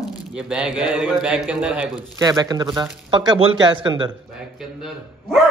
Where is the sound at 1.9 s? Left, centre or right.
Centre.